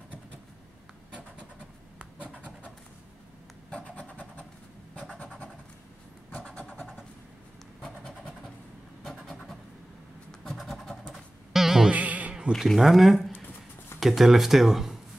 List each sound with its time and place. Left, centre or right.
3.7 s vehicle: centre
9.1 s vehicle: centre
10.4 s scratch: centre
11.9 s a sound: right
12.5 s speech: centre